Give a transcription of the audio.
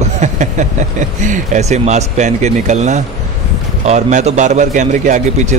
ऐसे मास्क पहन के निकलना। और मैं तो बार बार कैमरे के आगे पीछे।